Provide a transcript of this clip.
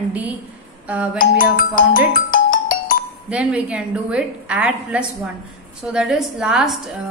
D, when we have found it, then we can do it add plus 1. So that is last.